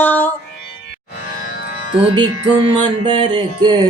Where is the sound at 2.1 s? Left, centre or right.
Centre.